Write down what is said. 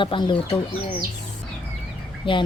Ang luto. Yes. Yan.